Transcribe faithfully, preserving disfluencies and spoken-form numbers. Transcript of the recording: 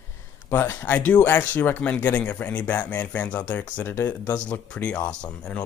But I do actually recommend getting it for any Batman fans out there, because it, it does look pretty awesome, and it'll